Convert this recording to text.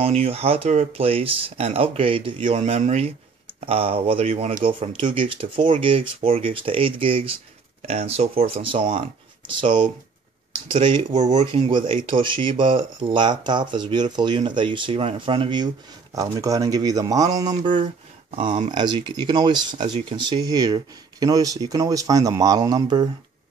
You how to replace and upgrade your memory, whether you want to go from 2 gigs to 4 gigs, 4 gigs to 8 gigs, and so forth and so on. So today we're working with a Toshiba laptop, this beautiful unit that you see right in front of you. Let me go ahead and give you the model number. As you can always, as you can see here, you can always find the model number.